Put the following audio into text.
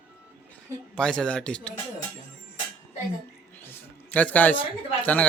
ಪಾಯಸದ artist. Yes guys, ಚೆನ್ನಾಗಿ.